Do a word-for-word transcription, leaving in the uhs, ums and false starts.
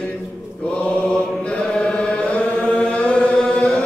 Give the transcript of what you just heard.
Το